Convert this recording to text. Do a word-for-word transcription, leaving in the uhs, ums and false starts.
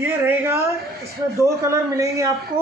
ये रहेगा, इसमें दो कलर मिलेंगे आपको।